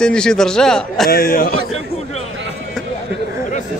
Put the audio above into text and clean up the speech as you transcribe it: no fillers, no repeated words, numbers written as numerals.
ثاني شي درجه. ايوا.